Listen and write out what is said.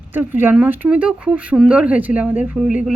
তো জন্মাষ্টমীতেও খুব সুন্দর হয়েছিল আমাদের ফুরুলিগুলো।